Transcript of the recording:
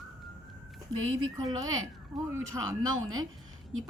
네이비 컬러에 이거 잘 안 나오네. 이